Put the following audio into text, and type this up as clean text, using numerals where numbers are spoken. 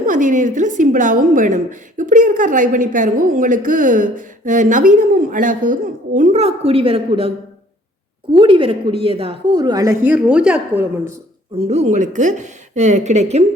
அதே நேரத்தில் சிம்பிளாகவும் வேணும். இப்படி இருக்கா ட்ரை பண்ணி பாருங்க. உங்களுக்கு நவீனமும் அழகும் ஒன்றாக கூடி வரக்கூடியதாக ஒரு அழகிய ரோஜா கோலம் ஒன்று உங்களுக்கு கிடைக்கும்.